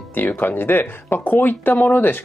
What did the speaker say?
っていう感じで、こういったものでし